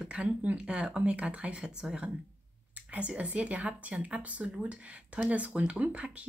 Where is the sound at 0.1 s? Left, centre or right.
Right.